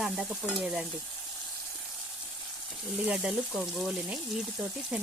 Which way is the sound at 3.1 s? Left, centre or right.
Centre.